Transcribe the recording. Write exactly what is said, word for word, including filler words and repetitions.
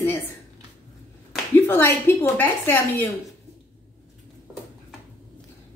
You feel like people are backstabbing you.